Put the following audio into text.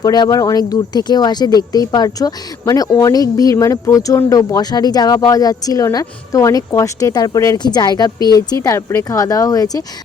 পরে আবার অনেক দূর থেকেও আসে, দেখতেই পারছো। মানে অনেক ভিড়, মানে প্রচণ্ড, বসারই জায়গা পাওয়া যাচ্ছিল না। তো অনেক কষ্টে তারপরে আর কি জায়গা পেয়েছি, তারপরে খাওয়া দাওয়া হয়েছে।